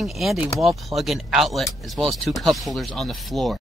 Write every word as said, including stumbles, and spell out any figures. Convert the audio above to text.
And a wall plug-in outlet, as well as two cup holders on the floor.